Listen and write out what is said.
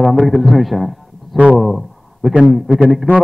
అది అందరికీ తెలిసిన విషయమే. So we can ignore.